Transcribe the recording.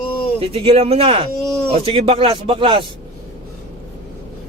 Titigilan mo na. O sige, baklas, baklas.